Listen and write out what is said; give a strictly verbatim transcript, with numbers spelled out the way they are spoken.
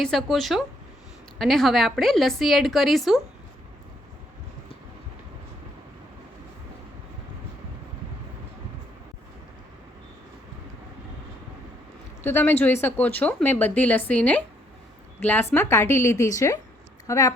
શકો છો. અને હવે આપણે લસ્સી એડ કરીશું. તો તમે જોઈ શકો છો, મેં બધી લસ્સીને ગ્લાસમાં કાઢી લીધી છે. હવે.